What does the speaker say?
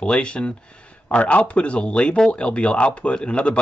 Interpolation. Our output is a label, LBL output, and another